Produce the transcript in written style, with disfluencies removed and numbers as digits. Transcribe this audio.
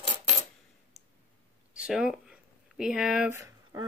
So we have our